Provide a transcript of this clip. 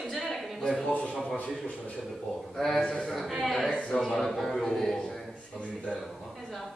In genere che mi Beh, Pozzo San Francisco se ne sente poco. Se sente più Texas, Devo andare un po' più all'interno, no? Esatto.